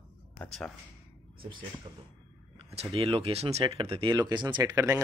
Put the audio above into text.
अच्छा, सिर्फ सेट कर दो। अच्छा, तो ये लोकेशन सेट करते थे, ये लोकेशन सेट कर देंगे।